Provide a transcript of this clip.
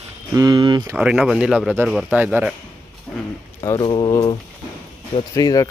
ಅವ್ರು ಇನ್ನೂ ಬಂದಿಲ್ಲ, ಬ್ರದರ್ ಬರ್ತಾ ಇದ್ದಾರೆ. ಅವರು ಇವತ್ತು ಫ್ರೀ ಇದ್ರೆ.